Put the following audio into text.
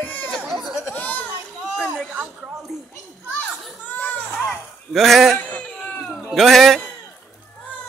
Go ahead. Go ahead.